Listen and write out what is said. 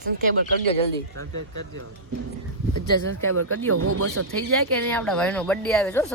Subscriber કરી દો જલ્દી. 1000 સબસ્ક્રાઈબર કરી દો, 100-200 થઈ જાય કે નહીં? આપણા ભાઈનો બર્થડે આવે છે.